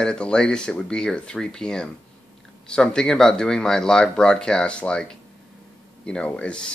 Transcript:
At the latest, it would be here at 3 p.m. So I'm thinking about doing my live broadcast, like, you know, as